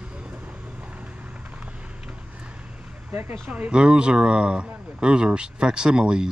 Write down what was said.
Those are facsimiles.